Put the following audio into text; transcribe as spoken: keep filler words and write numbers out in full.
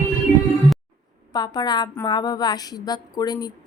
পাপার মা বাবা আশীর্বাদ করে নিচ্ছে।